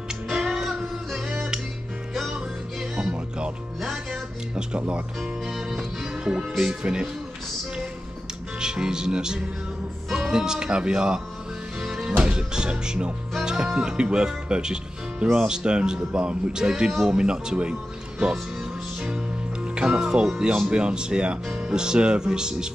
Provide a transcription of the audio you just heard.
Oh my god, that's got like pulled beef in it, cheesiness. I think it's caviar. That is exceptional. Definitely worth a purchase. There are stones at the bottom, which they did warn me not to eat, but I cannot fault the ambiance here. The service is